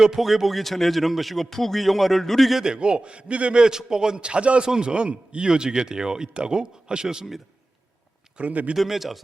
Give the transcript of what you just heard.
복의 복이 전해지는 것이고 부귀 영화를 누리게 되고 믿음의 축복은 자자손손 이어지게 되어 있다고 하셨습니다. 그런데 믿음의 자손,